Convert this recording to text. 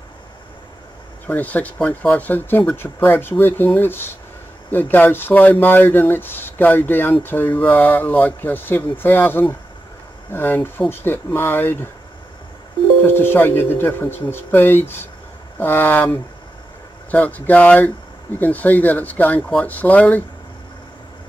26.5, so the temperature probe's working. Let's go slow mode and let's go down to 7,000 and full step mode, just to show you the difference in speeds. Tell it to go. You can see that it's going quite slowly.